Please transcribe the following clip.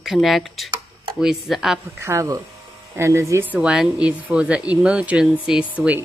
Connect with the upper cover, and this one is for the emergency switch.